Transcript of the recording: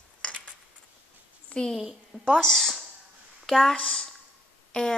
The bus, gas, and